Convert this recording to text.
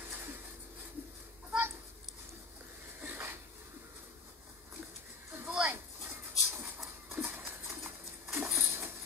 Up, up. Good boy.